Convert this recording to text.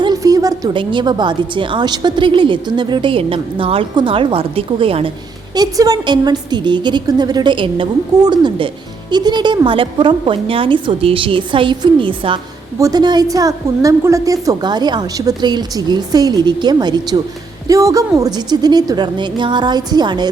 Fever തുടങ്ങിയവ ബാധിച്ച് ആശുപത്രികളിലെത്തുന്നവരുടെ എണ്ണം നാൾക്കുനാൾ വർദ്ധിക്കുകയാണ്. H1N1 സ്ഥിരീകരിക്കുന്നവരുടെ എണ്ണവും കൂടുന്നുണ്ട്. ഇതിനിടെ മലപ്പുറം പൊന്നാനി സ്വദേശി സൈഫുന്നീസ ബുധനാഴ്ച കുന്നംകുളത്തെ സ്വകാര്യ ആശുപത്രിയിൽ ചികിത്സയിലിരിക്കെ മരിച്ചു. രോഗം മൂർജിച്ചതിനെ തുടർന്ന് ഞായറാഴ്ചയാണ്